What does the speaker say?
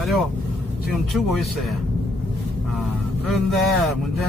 자료 지금 주고 있어요. 그런데 문제는.